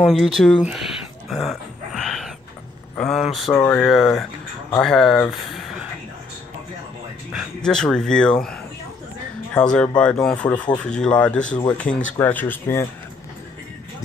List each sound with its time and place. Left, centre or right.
0.0 s speech: centre
0.7 s a sound: centre
3.0 s speech: centre
7.3 s speech: centre
9.8 s speech: centre